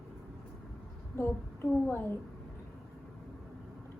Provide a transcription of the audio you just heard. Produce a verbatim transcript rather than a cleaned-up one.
ลบด้วย